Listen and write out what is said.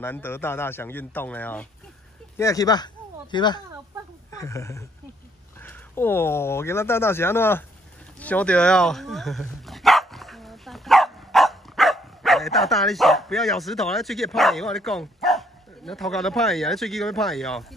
难得大大想运动的哦，起来去吧，去吧。哦，今仔大大是按怎？想到的哦。哎，大大你是不要咬石头，你喙齿会歹去，我跟你讲，你头壳都歹去啊，你喙齿阁欲歹去哦。